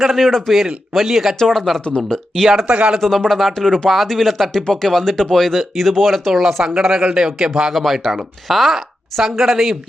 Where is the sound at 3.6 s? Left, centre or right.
Centre.